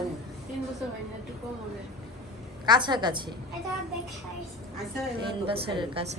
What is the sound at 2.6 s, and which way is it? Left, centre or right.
Speech, centre.